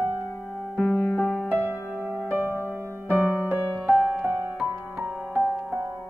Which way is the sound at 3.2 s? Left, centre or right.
Centre.